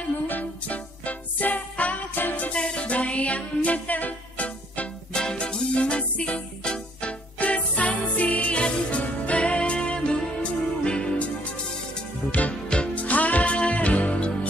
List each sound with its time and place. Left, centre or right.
0.3 s music: left
2.5 s music: left
5.1 s music: centre
12.3 s music: left